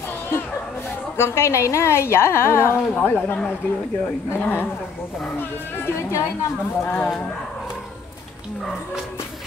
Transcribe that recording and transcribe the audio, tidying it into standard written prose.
Còn cây này nó hơi dở hả? Gọi lại năm nay chưa chơi. Chưa chơi năm. À.